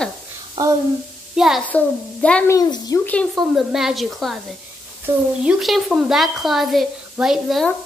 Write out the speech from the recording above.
Yeah, so that means you came from the magic closet. So you came from that closet right there.